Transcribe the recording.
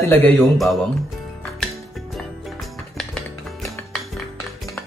Ilagay yung bawang.